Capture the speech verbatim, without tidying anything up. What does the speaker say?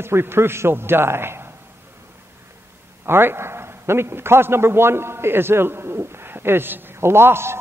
Reproof shall die. All right? Let me, cause number one is a, is a loss.